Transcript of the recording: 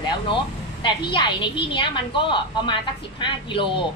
แล้วเนาะแต่ที่ใหญ่ในที่นี้มันก็ประมาณสัก15 กิโล